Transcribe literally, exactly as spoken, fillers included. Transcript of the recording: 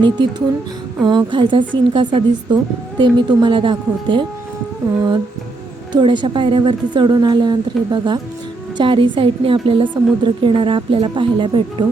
आणि तिथून खालचा सीन कसा दिसतो ते मी तुम्हाला दाखवते. थोड्याशा पायऱ्यावरती चढून आल्यानंतर हे बघा, चारी साईडने आपल्याला समुद्र किनारा आपल्याला पाहायला भेटतो.